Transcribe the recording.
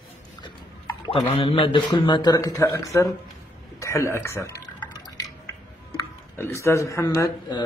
طبعا المادة كل ما تركتها أكثر تحل أكثر. الأستاذ محمد.